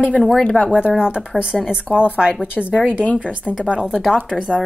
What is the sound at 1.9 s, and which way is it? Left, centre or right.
Speech, centre.